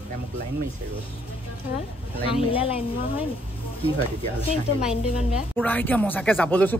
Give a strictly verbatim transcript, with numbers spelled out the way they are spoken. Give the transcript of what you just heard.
তাই মোক লাইন মাৰিছে ৰ'জ। হাঁহিলে লাইন মৰা হয় নি? কি হয় তেতিয়াহ'লে? তোৰ মাইণ্ডটো ইমান বেয়া। পুৰা এতিয়া মজাকে যাব লৈছো।